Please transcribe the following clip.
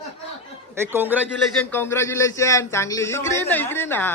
ए, congratulation, congratulation. चांगली. इकडे ना, इकडे ना.